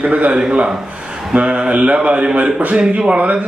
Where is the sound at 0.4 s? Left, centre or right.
Right.